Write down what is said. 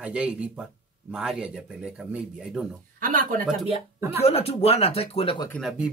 Hajailipa mahari, hajapeleka, maybe, I don't know. Ama ako na But tabia ukiona tu bwana hataki kwenda kwa kina bibi.